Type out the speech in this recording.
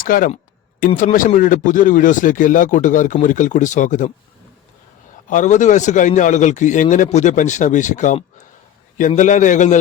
നമസ്കാരം. ഇൻഫർമേഷൻ മീഡിയയുടെ പുതിയൊരു വീഡിയോസിലേക്ക് എല്ലാ കൂട്ടുകാർക്കും ഒരിക്കൽ കൂടി സ്വാഗതം. 60 വയസ്സ് കഴിഞ്ഞ ആളുകൾക്ക് എങ്ങനെ പുതിയ പെൻഷൻ അപേക്ഷിക്കാം, എന്തെല്ലാം രേഖകൾ?